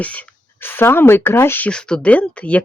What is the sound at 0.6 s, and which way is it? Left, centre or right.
Speech, left.